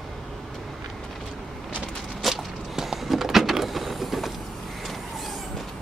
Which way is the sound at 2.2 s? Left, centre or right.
Centre.